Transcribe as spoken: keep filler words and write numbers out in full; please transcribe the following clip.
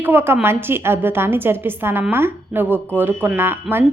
నీకు ఒక మంచి అద్భుతాన్ని జరిపిస్తానమ్మా. నువ్వు కోరుకున్న మంచి.